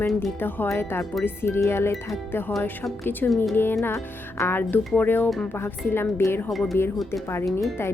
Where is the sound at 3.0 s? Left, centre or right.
Left.